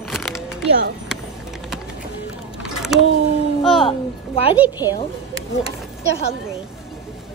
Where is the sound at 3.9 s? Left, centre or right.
Left.